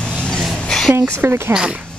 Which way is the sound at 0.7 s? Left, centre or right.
Centre.